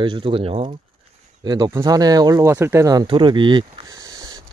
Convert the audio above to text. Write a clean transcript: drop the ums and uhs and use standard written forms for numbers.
보여주더군요. 예, 높은 산에 올라왔을 때는 두릅이.